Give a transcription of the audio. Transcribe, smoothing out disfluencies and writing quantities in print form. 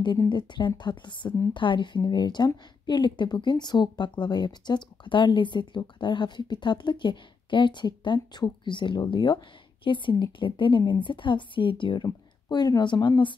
De trend tatlısının tarifini vereceğim. Birlikte bugün soğuk baklava yapacağız. O kadar lezzetli, o kadar hafif bir tatlı ki gerçekten çok güzel oluyor. Kesinlikle denemenizi tavsiye ediyorum. Buyurun o zaman nasıl